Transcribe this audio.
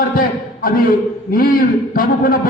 అది నీ తవ్వుకున్న.